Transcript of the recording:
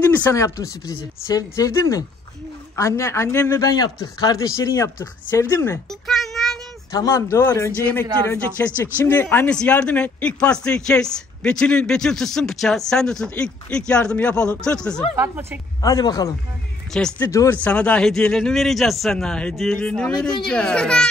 Mi sana yaptım sürprizi? Sevdin mi? Annem ve ben yaptık. Kardeşlerin yaptık. Sevdin mi? Bir tane. Tamam doğru. Önce yemekleri önce kesecek. Şimdi annesi yardım et. İlk pastayı kes. Betül tutsun bıçağı. Sen de tut. İlk yardımı yapalım. Tut kızım. Fatma çek. Hadi bakalım. Kesti dur. Sana daha hediyelerini vereceğiz sana. Hediyelerini vereceğiz.